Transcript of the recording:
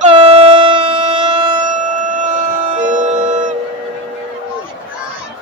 (no speech)